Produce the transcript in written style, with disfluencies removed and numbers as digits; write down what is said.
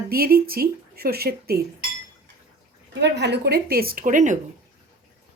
দিয়ে দিচ্ছি সর্ষের তেল। এবার ভালো করে পেস্ট করে নেব।